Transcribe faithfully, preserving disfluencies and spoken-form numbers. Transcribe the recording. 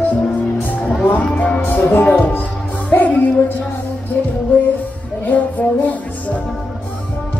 So who knows? Maybe you were tired, taken away and held for ransom.